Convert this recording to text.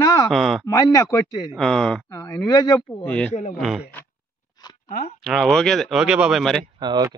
మన్య కొట్టేది. నువ్వే చెప్పు. ఓకే ఓకే బాబాయ్ మరి. ఓకే.